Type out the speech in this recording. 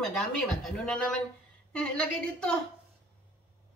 Madami, mag-ano na naman. Eh, ilagay dito.